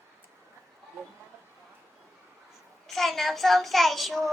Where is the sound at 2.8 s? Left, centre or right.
Centre.